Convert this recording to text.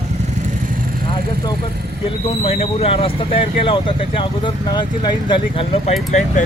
माझ्या चौकात गेले 2 महिन्यापूर्वी हा रस्ता तयार केला होता. त्याच्या अगोदर नळाची लाईन झाली, खालनं पाईपलाईन झाली.